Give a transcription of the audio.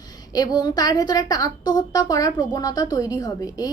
এবং তার ভেতরে একটা আত্মহত্যা করার প্রবণতা তৈরি হবে। এই।